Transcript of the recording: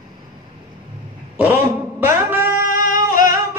Rabbana.